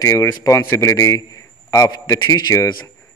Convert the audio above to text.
Responsibility of the teachers.